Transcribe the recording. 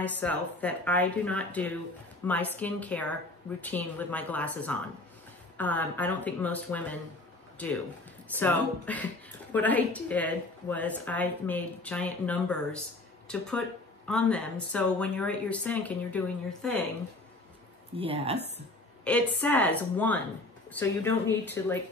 Myself that I do not do my skincare routine with my glasses on. I don't think most women do. So what I did was I made giant numbers to put on them. So when you're at your sink and you're doing your thing, yes, it says 1. So you don't need to like